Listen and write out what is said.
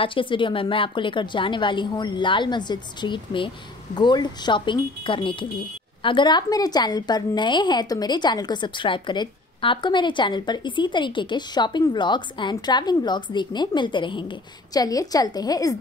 आज के इस वीडियो में मैं आपको लेकर जाने वाली हूँ लाल मस्जिद स्ट्रीट में गोल्ड शॉपिंग करने के लिए। अगर आप मेरे चैनल पर नए हैं तो मेरे चैनल को सब्सक्राइब करें। आपको मेरे चैनल पर इसी तरीके के shopping vlogs and travelling vlogs देखने मिलते रहेंगे। चलिए चलते हैं इस।